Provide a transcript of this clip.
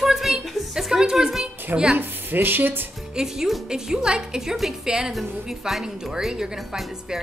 Towards me. It's coming towards me. Can we fish it? If you're a big fan of the movie Finding Dory, you're gonna find this very